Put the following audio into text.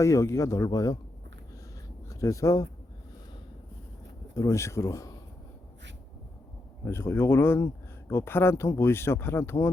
여기가 넓어요. 그래서 이런 식으로. 요거는 요 파란 통 보이시죠? 파란 통은